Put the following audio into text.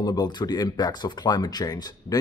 Vulnerable to the impacts of climate change.